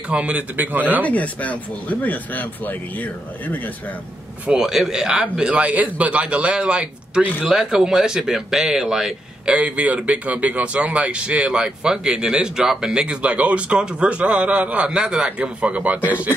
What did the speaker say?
Homie this, the big homie. He been getting spammed for like a year. Like, he been getting spammed. For it, I been like it's, but like the last like three, the last couple months, that shit been bad. Like every video, the big homie, big homie. So I'm like, shit, like fuck it. Then it's dropping. Niggas like, oh, this controversial. Ah, ah, ah. Not that I give a fuck about that shit.